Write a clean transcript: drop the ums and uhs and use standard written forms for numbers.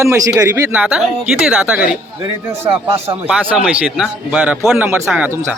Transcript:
पण म्हशी घरी बी आहेत ना आता? किती आहेत आता घरी? घरी ते सहा, पाच सहा म्हशी. पाच सहा म्हशी आहेत ना. बरं, फोन नंबर सांगा तुमचा.